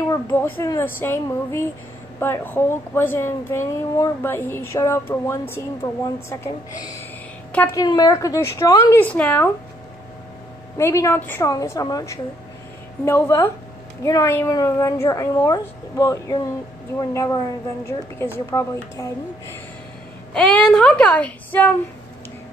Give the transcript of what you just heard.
Were both in the same movie, but Hulk was in Infinity War, but he showed up for one scene for 1 second. Captain America, the strongest now. Maybe not the strongest, I'm not sure. Nova, you're not even an Avenger anymore. Well, you were never an Avenger because you're probably dead. And Hawkeye. So,